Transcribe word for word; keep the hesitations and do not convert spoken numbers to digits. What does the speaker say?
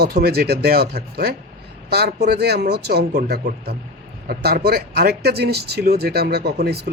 প্রথমে যেটা দেওয়া থাকতো, হ্যাঁ, তারপরে যে আমরা হচ্ছে অঙ্কনটা করতাম। আর তারপরে আরেকটা জিনিস ছিল যেটা আমরা কখনো স্কুলে।